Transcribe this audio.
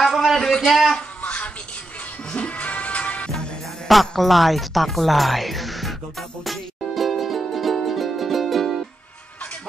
Aku nggak ada duitnya. Thug life, thug life.